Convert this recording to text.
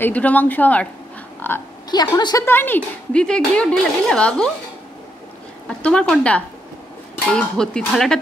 এই দুটো মাংস আমার। কি এখনো সেদ্ধ হয়নি? দিতে গিয়েও ঢেলে দিলে বাবু। আর তোমার কোনটা? এই ভর্তি থালাটা।